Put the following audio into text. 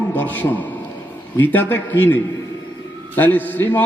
দর্শন, গীতাতে কি নেই? তাহলে শ্রীমৎ।